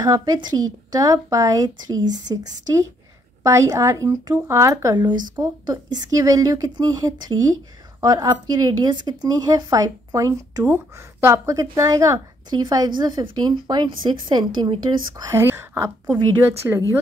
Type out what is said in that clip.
यहाँ पे theta by 360 pi r into r कर लो इसको, तो इसकी वैल्यू कितनी है 3 और आपकी रेडियस कितनी है 5.2, तो आपका कितना आएगा 3 5 15.6 सेंटीमीटर स्क्वायर। आपको वीडियो अच्छी लगी हो।